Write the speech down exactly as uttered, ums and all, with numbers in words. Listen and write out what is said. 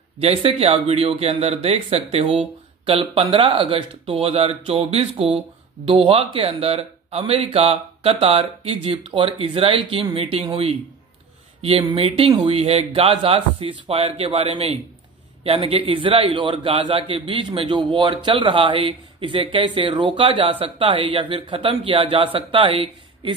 जैसे कि आप वीडियो के अंदर देख सकते हो, कल पंद्रह अगस्त दो हज़ार चौबीस को दोहा के अंदर अमेरिका, कतार, इजिप्ट और इजराइल की मीटिंग हुई। ये मीटिंग हुई है Gaza cease fire के बारे में, यानी कि इजराइल और गाजा के बीच में जो वॉर चल रहा है इसे कैसे रोका जा सकता है या फिर खत्म किया जा सकता है। इस।